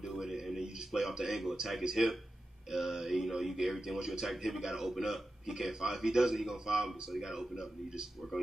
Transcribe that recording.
Do with it, and then you just play off the angle, attack his hip. You get everything. Once you attack the hip, you got to open up. He can't foul. If he doesn't, he gonna foul me. So you got to open up, and you just work on.